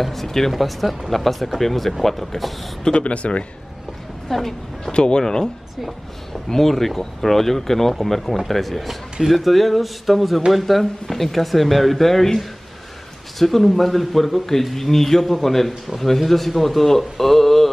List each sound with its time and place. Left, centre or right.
0.0 s speech: centre
3.0 s speech: left
4.3 s speech: centre
4.9 s speech: left
5.2 s speech: left
6.5 s speech: centre
13.4 s speech: centre